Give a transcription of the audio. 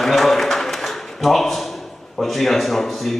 Never talked, but she has not seen.